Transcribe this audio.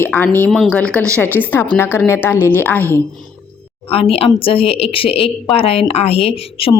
आणि मंगल कलशाची स्थापना करण्यात आलेली आहे. आणि आमचं हे 101 पारायण आहे.